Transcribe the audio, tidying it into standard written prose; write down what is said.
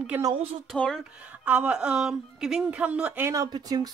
Genauso toll, aber gewinnen kann nur einer bzw.